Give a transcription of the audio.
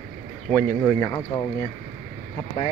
Qua những người nhỏ con nha, thấp bé.